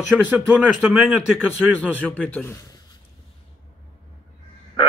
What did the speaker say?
Hoće li se tu nešto menjati kad su iznosi u pitanju?